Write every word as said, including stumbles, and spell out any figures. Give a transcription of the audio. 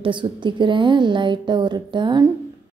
சுற்றிக்கிறேன், லைட்டாக ஒரு டர்ன்.